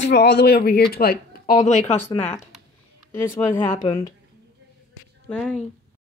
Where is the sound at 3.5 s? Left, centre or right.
Centre.